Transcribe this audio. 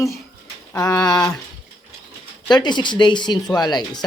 36 days since walay.